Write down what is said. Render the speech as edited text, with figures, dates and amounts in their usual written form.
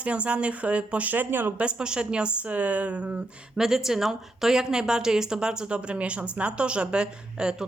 Związanych pośrednio lub bezpośrednio z medycyną, to jak najbardziej jest to bardzo dobry miesiąc na to, żeby